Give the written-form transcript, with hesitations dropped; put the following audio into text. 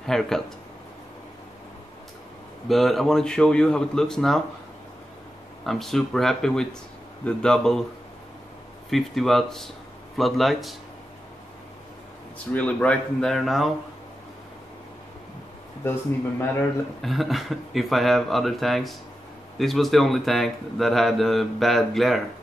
Haircut. But I wanted to show you how it looks now. I'm super happy with the double 50 watts floodlights. It's really bright in there now. It doesn't even matter if I have other tanks. This was the only tank that had a bad glare.